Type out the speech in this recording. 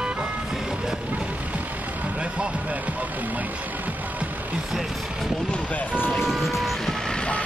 Vakti geldi. Refah ve kalkınma için, izzet, onur ve saygınlık için.